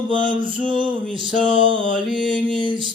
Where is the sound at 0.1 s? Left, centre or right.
Right.